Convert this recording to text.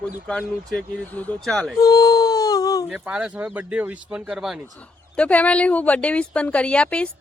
કોઈ દુકાનનું છે કે એ રીતનું તો ચાલે. ને પારસ હવે બર્થડે વિશ પણ કરવાની છે. તો ફેમિલી, હું બર્થડે વિશ પણ કરી આપીશ.